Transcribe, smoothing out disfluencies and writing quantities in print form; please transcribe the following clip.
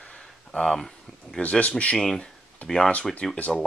Because this machine, to be honest with you, is a